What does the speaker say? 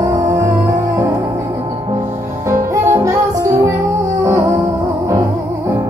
In a masquerade.